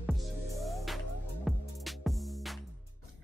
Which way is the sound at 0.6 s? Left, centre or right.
Centre.